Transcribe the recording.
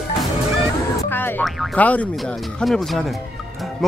가을. 가을입니다. 예. 하늘 보세요, 하늘.